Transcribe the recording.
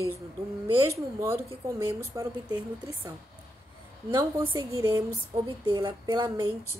Do mesmo modo que comemos para obter nutrição. Não conseguiremos obtê-la pela mente.